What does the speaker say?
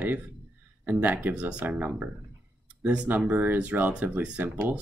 And that gives us our number. This number is relatively simple.